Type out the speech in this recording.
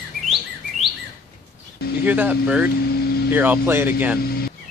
You hear that bird? Here, I'll play it again.